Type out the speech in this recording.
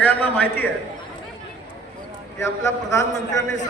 सगळ्यांना माहिती आहे की आपल्या प्रधानमंत्र्यांनी.